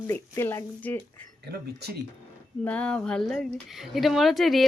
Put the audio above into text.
দেখতে লাগছে। কেন বিচ্ছিরি? না, ভালো লাগছে। এটা মনে হচ্ছে।